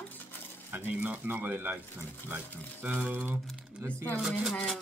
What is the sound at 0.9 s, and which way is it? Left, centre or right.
Speech, right.